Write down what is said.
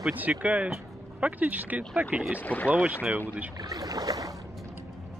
Подсекаешь. Фактически так и есть поплавочная удочка.